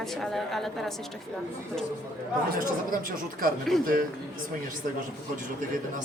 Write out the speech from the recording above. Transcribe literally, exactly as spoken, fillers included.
Ale, ale teraz jeszcze chwila odpoczynku. Paulina, jeszcze zapytam Cię o rzut karny, bo Ty słyniesz z tego, że pochodzisz do tych jedenastu.